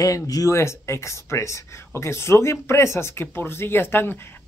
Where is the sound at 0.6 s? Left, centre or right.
Left.